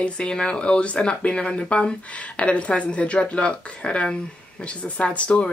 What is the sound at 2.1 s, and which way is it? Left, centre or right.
Speech, left.